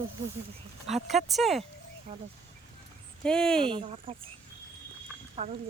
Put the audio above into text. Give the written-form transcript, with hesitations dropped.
ভাত খাচ্ছে? এই। ভাত খাচ্ছে। পাগল।